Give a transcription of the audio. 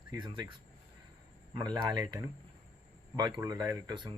Season 6 നമ്മുടെ ലാലേട്ടനും ബാക്കിയുള്ള ഡയറക്ടേഴ്സും.